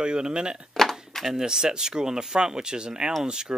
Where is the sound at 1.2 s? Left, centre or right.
Centre.